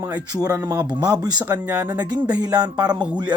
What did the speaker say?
Mga itsura ng mga bumaboy sa kanya na naging dahilan para mahuli.